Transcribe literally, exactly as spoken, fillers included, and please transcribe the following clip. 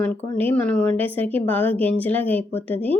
అనుకోండి, మనం వండేసరికి బాగా గెంజిలాగా అయిపోతుంది.